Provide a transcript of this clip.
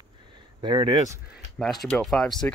There it is, Masterbuilt 560.